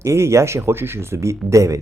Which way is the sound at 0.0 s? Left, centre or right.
Right.